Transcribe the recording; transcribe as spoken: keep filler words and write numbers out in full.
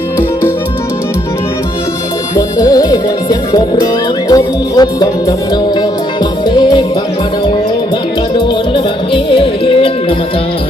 มนเอ้ยมนเสียงกบร้องอบอบกองดำโน บักเบกบักกะโดบักกะโดนและบักอีเห็นนำมาจา